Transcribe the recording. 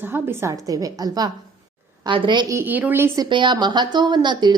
ಸಹ ಬಿಸಾಡ್ತೇವೆ ಅಲ್ವಾ? ಆದರೆ ಈ ಈರುಳ್ಳಿ ಸಿಪ್ಪೆಯ ಮಹತ್ವವನ್ನು.